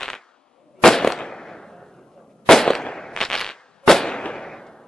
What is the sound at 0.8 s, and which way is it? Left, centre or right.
Firecracker, centre.